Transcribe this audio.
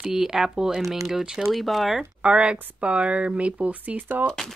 The apple and mango chili bar, RXBAR maple sea salt.